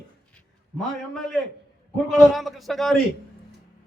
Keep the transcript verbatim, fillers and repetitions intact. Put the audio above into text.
మా ఎమ్మెల్యే కురుగొండ్ల రామకృష్ణ గారి.